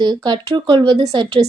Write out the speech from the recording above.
கற்றுக்கொள்வது சற்று.